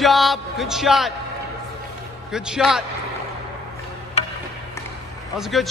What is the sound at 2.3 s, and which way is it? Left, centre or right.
Speech, centre.